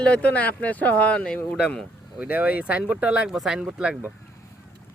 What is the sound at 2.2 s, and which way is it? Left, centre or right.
Speech, centre.